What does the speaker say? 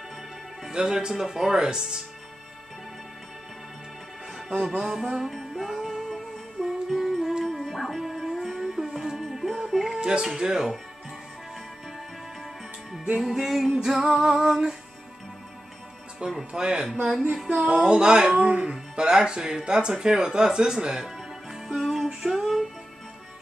Deserts in the forests. Yes, we do. Ding ding dong. Explain my plan. My nick The whole night. But actually, that's okay with us, isn't it?